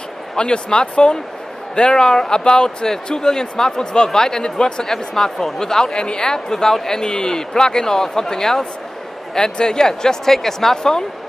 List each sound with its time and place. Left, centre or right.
0.4 s speech: left